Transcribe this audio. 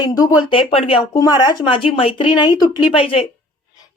इंदू बोलते, पण व्यंकू महाराज, माझी मैत्री नाही तुटली पाहिजे.